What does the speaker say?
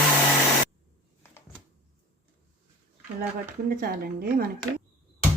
ఇలా పట్టుకుంటే చాలండి మనకి.